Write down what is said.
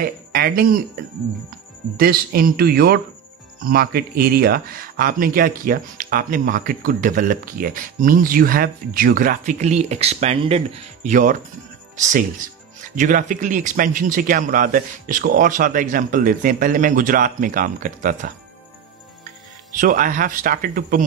Adding this into your market area, आपने क्या किया? आपने मार्केट को डेवलप किया है। Means you have geographically expanded your sales. Geographically expansion से क्या मुराद है, इसको और सादा एग्जांपल देते हैं। पहले मैं गुजरात में काम करता था, so I have started to